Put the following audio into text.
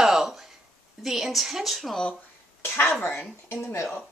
So, the intentional cavern in the middle.